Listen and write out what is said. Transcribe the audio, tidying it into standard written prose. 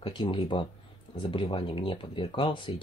Каким-либо заболеваниям не подвергался.